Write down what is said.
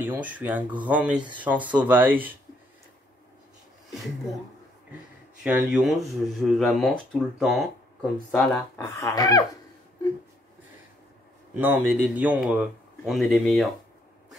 Lion, je suis un grand méchant sauvage. J'ai peur. Je suis un lion, je la mange tout le temps, comme ça là. Non, mais les lions, on est les meilleurs.